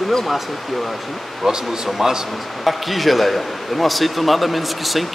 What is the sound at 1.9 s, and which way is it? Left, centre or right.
A man's voice, centre.